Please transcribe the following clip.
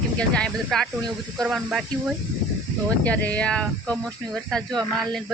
કેમ કે અહીંયા બધું ટાટું ને એવું બધું કરવાનું બાકી હોય. તો અત્યારે આ કમોસમી વરસાદ જો માલ લઈને.